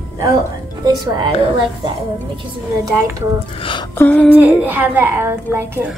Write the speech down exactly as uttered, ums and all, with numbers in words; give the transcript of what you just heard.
Oh, this one, I don't like that one because of the diaper. If it didn't have that, I would like it.